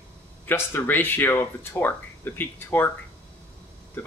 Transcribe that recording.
Just the ratio of the torque, the peak torque.